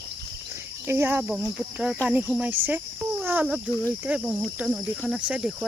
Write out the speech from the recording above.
এয়া ব্ৰহ্মপুত্ৰৰ পানী সোমাইছে। অলপ দূৰৈতে ব্ৰহ্মপুত্ৰ নদীখন আছে, দেখুৱাই।